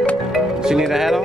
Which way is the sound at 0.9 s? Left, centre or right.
Centre.